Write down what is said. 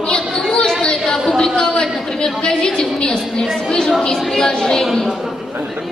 Нет, ну можно это опубликовать, например, в газете в местной, с выжимки из положений.